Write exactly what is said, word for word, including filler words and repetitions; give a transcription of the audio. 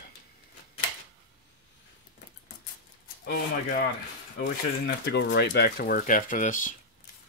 Oh my god. I wish I didn't have to go right back to work after this.